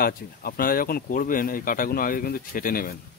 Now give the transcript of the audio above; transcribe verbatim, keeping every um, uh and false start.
আছে। আপনারা যখন করবেন এই কাঁটাগুলো আগে কিন্তু ছেটে নেবেন।